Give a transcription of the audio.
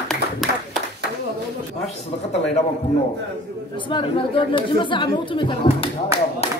Baasha sadaqada laydhaa baan ku nool. Cusmaan Cumar Door, Najmo saca ma u tumi karnaa?